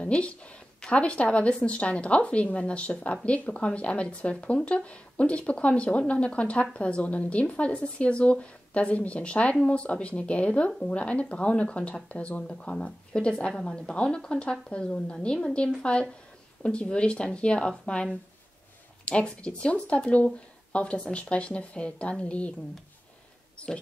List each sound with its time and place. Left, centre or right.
0.0 s a woman's voice: centre
19.0 s speech: centre